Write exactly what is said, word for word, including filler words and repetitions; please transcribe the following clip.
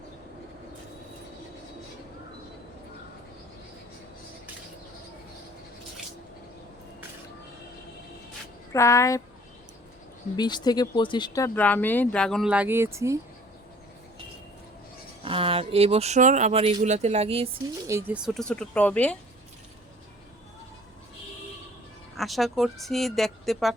প্রায় বিশ থেকে পঁচিশটা ড্রামে ড্রাগন লাগিয়েছি। আর এই বছর আবার এগুলাতে লাগিয়েছি, এই যে ছোট ছোট টবে। আশা করছি দেখতে।